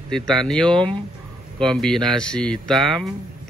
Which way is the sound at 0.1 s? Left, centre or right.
Centre.